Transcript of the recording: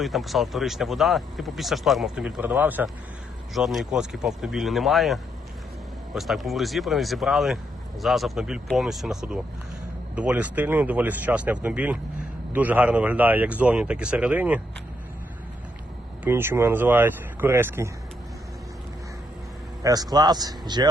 Там писала вторична вода. Типу після шторму автомобіль продавався, жодної коцки по автомобілю немає. Ось так був розібраний, зібрали. Зараз автомобіль повністю на ходу. Доволі стильний, доволі сучасний автомобіль. Дуже гарно виглядає як ззовні, так і всередині. По-іншому його називають корейський S-клас, GL.